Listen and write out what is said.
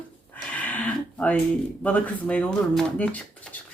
Ay bana kızmayın olur mu? Ne çıktı çıktı.